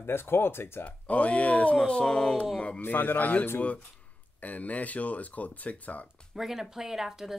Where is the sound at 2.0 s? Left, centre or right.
Centre.